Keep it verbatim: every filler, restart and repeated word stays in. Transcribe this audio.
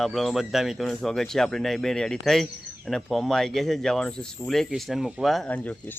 આપણા બધા મિત્રોનું સ્વાગત છે. આપણે નઈ બેન રેડી થઈ અને ફોર્મમાં આવી ગયા છે. જવાનું છે સ્કૂલે કૃષ્ણન મૂકવા. અને જો.